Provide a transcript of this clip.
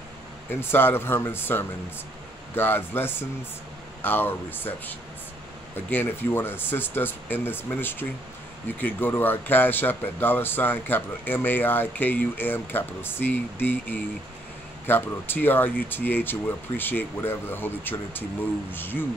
Inside of Herman's Sermons, God's lessons, our receptions. Again, if you want to assist us in this ministry, you can go to our Cash App at $capital MAIKUM, capital CDE, capital TRUTH, and we'll appreciate whatever the Holy Trinity moves you.